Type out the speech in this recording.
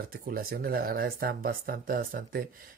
Articulaciones, la verdad, están bastante, bastante.